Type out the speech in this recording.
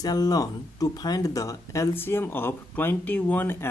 Shall learn to find the LCM of 21.